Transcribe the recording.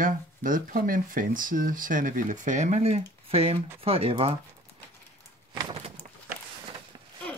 Med på min fanside Sanneville Family Fan Forever.